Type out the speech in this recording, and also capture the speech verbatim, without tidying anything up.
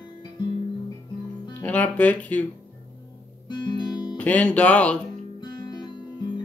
And I bet you ten dollars.